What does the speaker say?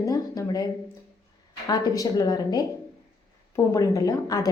നമ്മുടെ ആർട്ടിഫിഷ്യൽ ഫ്ലവറിന്റെ പൂമ്പൊടി ഉണ്ടല്ലോ, അത്.